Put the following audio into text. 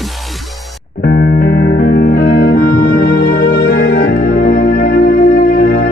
(no speech)